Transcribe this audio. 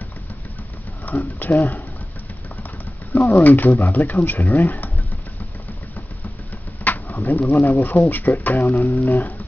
But not running too badly considering. I think we're going to have a full strip down and